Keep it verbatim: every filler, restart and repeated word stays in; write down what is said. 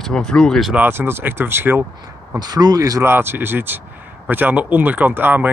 Van vloerisolatie. En dat is echt een verschil, want vloerisolatie is iets wat je aan de onderkant aanbrengt.